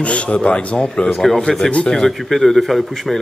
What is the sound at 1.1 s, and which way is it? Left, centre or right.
Speech, centre.